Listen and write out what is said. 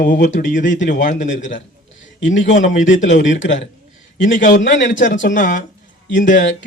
ஒவ்வொருத்தருடைய இதயத்திலும் வாழ்ந்துன்னு இருக்கிறார். இன்னைக்கும் நம்ம இதயத்தில் அவர் இருக்கிறார். இன்னைக்கு அவர் என்ன நினைச்சாருன்னு சொன்னா, இந்த